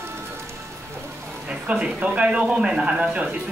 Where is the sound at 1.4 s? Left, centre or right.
Centre.